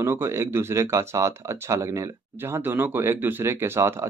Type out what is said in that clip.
दोनों को एक दूसरे का साथ अच्छा लगने जहां दोनों को एक दूसरे के साथ।